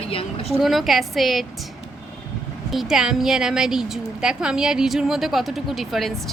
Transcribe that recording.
পুরোনো ক্যাসেট। এইটা আমি আর আমার রিজু। দেখো আমি আর রিজুর মধ্যে কতটুকু ডিফারেন্স।